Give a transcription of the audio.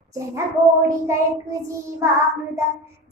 ജനകോടികൾക്ക് ജീവാമൃതം.